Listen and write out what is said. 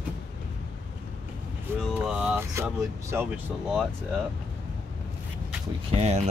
We'll salvage the lights out if we can.